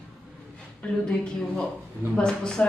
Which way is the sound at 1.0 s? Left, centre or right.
Centre.